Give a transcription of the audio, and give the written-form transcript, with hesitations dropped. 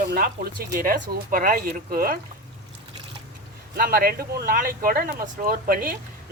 புளிச்சக்கீரை சூப்பராக இருக்கும். நம்ம 2-3 நாளைக்கு கூட நம்ம ஸ்டோர் பண்ணி.